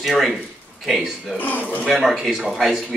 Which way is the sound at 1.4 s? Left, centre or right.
Left.